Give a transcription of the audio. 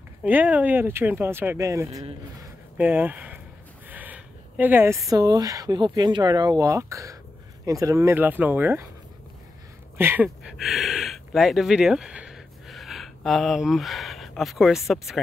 Yeah, oh yeah, the train passed right behind it. Yeah. Yeah, guys, so we hope you enjoyed our walk into the middle of nowhere. Like the video. Of course, subscribe.